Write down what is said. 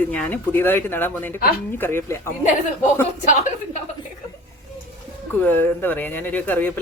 ഞാൻ പുതിയതായിട്ട് നടാൻ പോകുന്ന എന്റെ കുഞ്ഞു കറിവേപ്പില. എന്താ പറയാ, ഞാനൊരു കറിവേപ്പില.